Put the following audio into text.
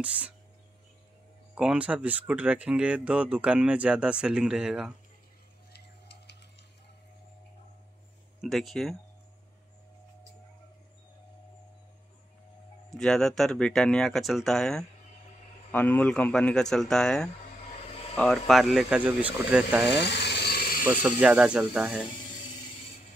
कौन सा बिस्कुट रखेंगे तो दुकान में ज़्यादा सेलिंग रहेगा। देखिए, ज़्यादातर ब्रिटानिया का चलता है, अनमोल कंपनी का चलता है और पार्ले का जो बिस्कुट रहता है वो सब ज़्यादा चलता है।